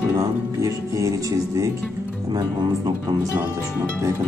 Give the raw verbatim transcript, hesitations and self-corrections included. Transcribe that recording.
Buradan bir eğri çizdik. Hemen omuz noktamızdan da şu noktaya kadar.